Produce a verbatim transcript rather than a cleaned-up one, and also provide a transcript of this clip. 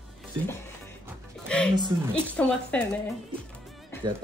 え、こんなすんの？息止まってたよね。やった。